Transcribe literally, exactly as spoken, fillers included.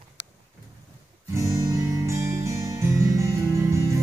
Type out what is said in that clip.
(no speech)